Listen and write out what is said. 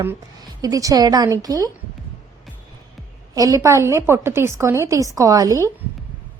ఇది చేయడానికి ఎల్లిపాయల్ని పొట్టు తీసుకొని తీసుకోవాలి.